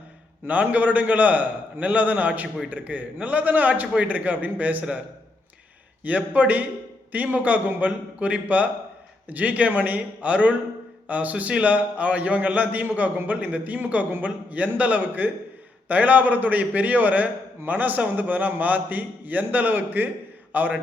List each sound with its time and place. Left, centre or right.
0.4 s a man's voice: right
6.1 s a man's voice: right